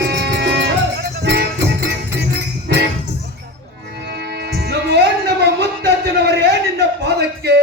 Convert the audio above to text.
ನಮೋ ನಮ ಮುತ್ತಜ್ಜನವರೇ, ನಿನ್ನ ಪಾದಕ್ಕೆ.